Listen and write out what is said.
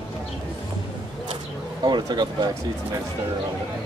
I would have took out the back seats and made a stereo out of it.